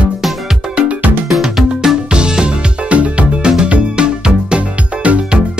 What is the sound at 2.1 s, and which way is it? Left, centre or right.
Music, right.